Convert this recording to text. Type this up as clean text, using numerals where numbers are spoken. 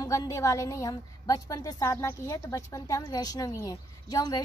गंदे वाले नहीं, हम बचपन से साधना की है तो बचपन से हम वैष्णवी हैं। जो हम।